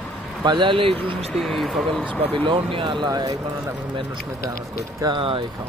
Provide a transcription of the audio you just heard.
Παλιά, λέει, ζούσα στη φαβέλα της Μπαμπιλόνια, αλλά ήμουν αναμειγμένος με τα ναρκωτικά, είχα